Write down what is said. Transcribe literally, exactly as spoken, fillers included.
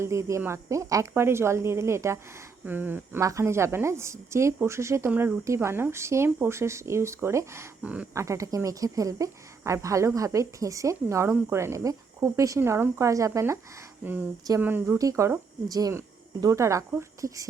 দিয়ে দিয়ে মাখবে। একবারে জল দিয়ে দিলে এটা মাখানো যাবে না। যে প্রসেসে তোমরা রুটি বানাও same process use করে আটাটাকে মেখে ফেলবে আর ভালোভাবে থেসে নরম করে নেবে। খুব বেশি নরম করা যাবে না, যেমন রুটি করো যে ডোটা রাখো ঠিক।